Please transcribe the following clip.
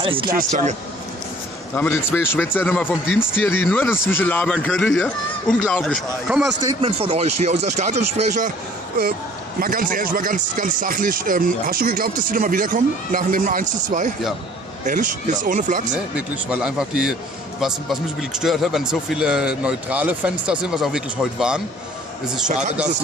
Alles klar, tschüss, danke. Da haben wir die zwei Schwätzer nochmal vom Dienst hier, die nur dazwischen labern können hier. Unglaublich. Komm mal, Statement von euch hier, unser Stadionsprecher. Mal ganz ehrlich, mal ganz, ganz sachlich. Hast du geglaubt, dass die nochmal wiederkommen nach dem 1:2? Ja. Ehrlich? Jetzt ohne Flachs? Nee, wirklich, weil einfach die, was mich ein bisschen gestört hat, wenn so viele neutrale Fans da sind, was auch wirklich heute waren. Es ist schade, dass